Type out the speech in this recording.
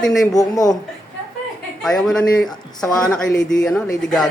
Itim na yung buhok mo. Ayaw mo na ni sawa na kay Lady, ano, Lady Gaga.